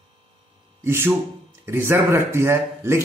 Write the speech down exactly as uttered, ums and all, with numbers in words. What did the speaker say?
Issue reserve रखती है, लेकिन।